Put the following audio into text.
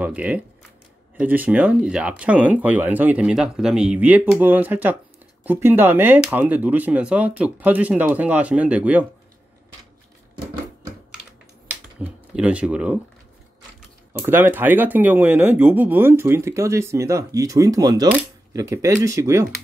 하게 해주시면 이제 앞창은 거의 완성이 됩니다. 그 다음에 이 위에 부분 살짝 굽힌 다음에 가운데 누르시면서 쭉 펴주신다고 생각하시면 되고요. 이런 식으로. 그 다음에 다리 같은 경우에는 이 부분 조인트 껴져 있습니다. 이 조인트 먼저 이렇게 빼주시고요.